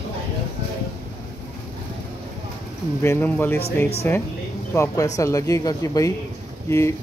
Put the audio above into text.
Venom वाले snacks हैं, तो आपको ऐसा लगेगा कि भाई ये।